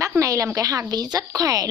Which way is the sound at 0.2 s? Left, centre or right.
Right.